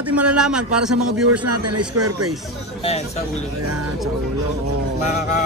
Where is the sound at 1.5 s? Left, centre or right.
Right.